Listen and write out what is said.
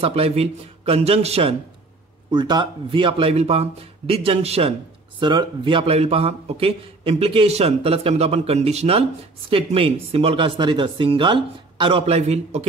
Apply होईल. Conjunction उलटा V apply होईल पहा. डिसजंक्शन सरळ व्ही अप्लाय होईल पहा. ओके, इम्प्लिकेशन त्यालाच काय म्हणतो आपण? Conditional statement. Symbol काय असणार इथं? Single arrow apply होईल. ओके.